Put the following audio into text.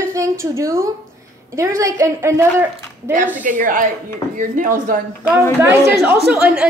Thing to do. There's like another. You have to get your nails done. Guys, there's also